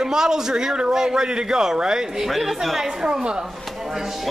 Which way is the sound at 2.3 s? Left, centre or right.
Centre.